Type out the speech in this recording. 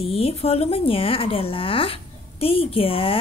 Volumenya adalah 3